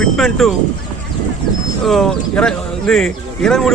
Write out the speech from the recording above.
Fitment 23.